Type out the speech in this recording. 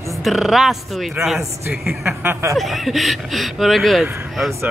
Здравствуйте. Здравствуйте. Very good. I'm sorry.